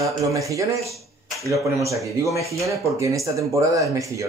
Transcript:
Los mejillones y los ponemos aquí. Digo mejillones porque en esta temporada es mejillón.